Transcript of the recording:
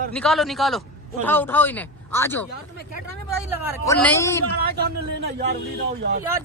निकालो निकालो, उठाओ उठाओ इन्हें, आ जाओ। यार तुम्हें क्या ड्रामे बाजी लगा रखी है? नहीं यार, आज हमने लेना यार, वलीद आओ यार। यार।